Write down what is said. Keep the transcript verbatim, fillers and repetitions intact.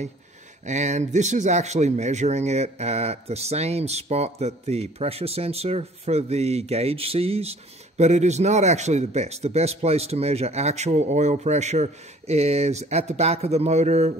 And this is actually measuring it at the same spot that the pressure sensor for the gauge sees, but it is not actually the best. The best place to measure actual oil pressure is at the back of the motor.